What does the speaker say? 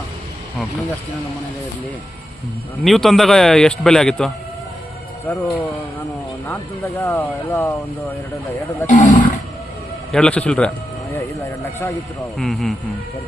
ಇನ್ನೊಂದಷ್ಟು ದಿನ ನಮ್ಮ ಮನೇಲೇ ಇರಲಿ. ನೀವು ತಂದಾಗ ಎಷ್ಟು ಬೆಲೆ ಆಗಿತ್ತು? ಸರ್, ನಾನು ತಂದಾಗ ಎಲ್ಲ ಒಂದು 2 ಲಕ್ಷ. 2 ಲಕ್ಷ ಚಿಲ್ಲರೆ? ಇಲ್ಲ, 2 ಲಕ್ಷ ಆಗಿತ್ತು ಅವಾಗ. ಹ್ಞೂ ಹ್ಞೂ ಹ್ಞೂ.